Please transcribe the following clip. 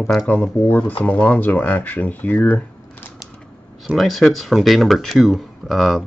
Back on the board with some Alonso action here. Some nice hits from day number 2.